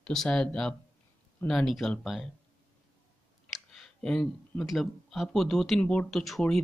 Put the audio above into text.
तो शायद आप ना निकल पाएँ। मतलब आपको 2-3 बोर्ड तो छोड़ ही।